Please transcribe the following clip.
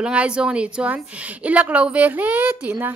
La ngaizawng anih chuan i lak lo ve hle tihna.